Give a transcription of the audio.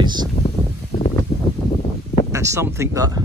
That's something that